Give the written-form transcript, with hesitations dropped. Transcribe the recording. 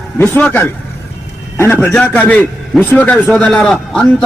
విశ్వకవి. ఆయన ప్రజాకవి, విశ్వకవి సోదరులారా. అంత.